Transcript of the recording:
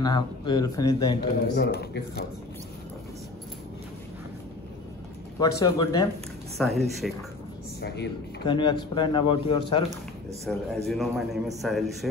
Now we will finish the interview. No, guest house. What's your good name? Sahil Sheikh. Sahil. Can you explain about yourself? Yes, sir. As you know, my name is Sahil Sheikh.